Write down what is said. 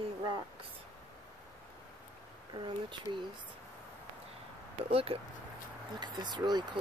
Rocks around the trees. But look at this really cool.